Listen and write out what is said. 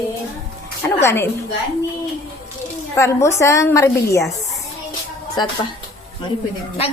Ano gani? Talbos sang maribilyas. Sa pa. Ay, pwede.